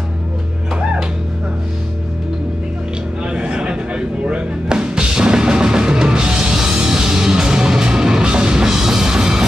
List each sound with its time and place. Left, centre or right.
3.3 s music: right